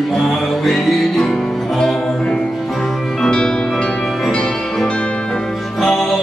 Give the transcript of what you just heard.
My weary heart.